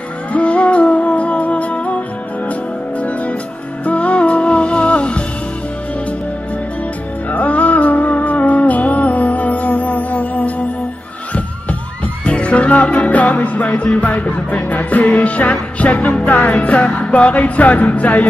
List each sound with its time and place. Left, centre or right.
0.3 s music: left
3.0 s music: left
7.2 s music: left
12.3 s music: left